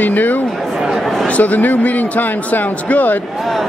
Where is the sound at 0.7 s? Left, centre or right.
Centre.